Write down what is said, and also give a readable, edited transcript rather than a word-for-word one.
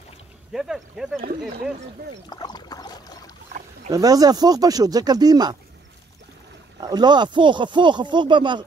גבר, גבר, רוורס. רוורס זה הפוך פשוט, זה קדימה. לא, הפוך, הפוך, הפוך.